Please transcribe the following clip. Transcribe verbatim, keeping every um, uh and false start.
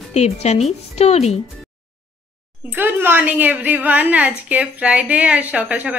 Debjani story. Good morning everyone, আজকে Friday আর সকাল সকাল।